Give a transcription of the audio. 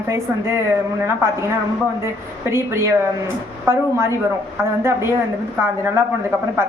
Face வந்து முன்னெல்லாம் பார்த்தீங்கன்னா ரொம்ப வந்து பெரிய பெரிய பருவு மாதிரி வரும். அதை வந்து அப்படியே வந்து அது நல்லா போனதுக்கப்புறம்.